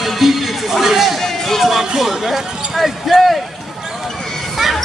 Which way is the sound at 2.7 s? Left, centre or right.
Centre.